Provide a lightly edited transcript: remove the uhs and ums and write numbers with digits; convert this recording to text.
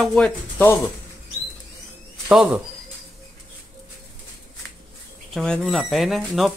Web, todo. Todo. Esto me da una pena. No.